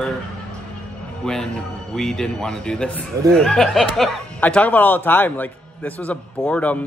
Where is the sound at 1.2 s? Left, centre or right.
Centre.